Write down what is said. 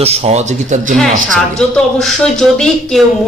সহযোগিতার জন্য হ্যাঁ, সাহায্য তো অবশ্যই, যদি কেউ।